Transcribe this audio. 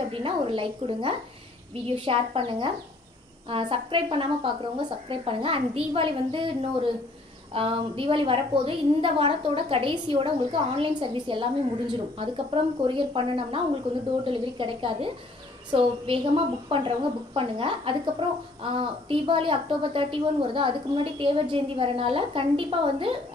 அப்படின்னா ஒரு லைக் கொடுங்க, வீடியோ ஷேர் பண்ணுங்கள். சப்ஸ்கிரைப் பண்ணாமல் பார்க்குறவங்க சப்ஸ்கிரைப் பண்ணுங்கள். அண்ட் தீபாவளி வந்து இன்னொரு தீபாவளி வரப்போது. இந்த வாரத்தோட கடைசியோட உங்களுக்கு ஆன்லைன் சர்வீஸ் எல்லாமே முடிஞ்சிடும். அதுக்கப்புறம் கொரியர் பண்ணணும்னா உங்களுக்கு வந்து டோர் டெலிவரி கிடைக்காது. ஸோ வேகமாக புக் பண்ணுறவங்க புக் பண்ணுங்கள். அதுக்கப்புறம் தீபாவளி அக்டோபர் 31 வருது. அதுக்கு முன்னாடி தேவர் ஜெயந்தி வரனால கண்டிப்பாக வந்து.